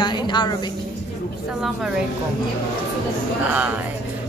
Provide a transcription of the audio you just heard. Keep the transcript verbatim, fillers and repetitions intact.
In Arabic. Salam alaikum. Bye.